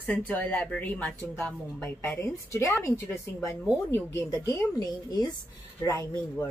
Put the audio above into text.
And Toy Library, Matunga, Mumbai. Parents, today I'm introducing one more new game. The game name is Rhyming Word.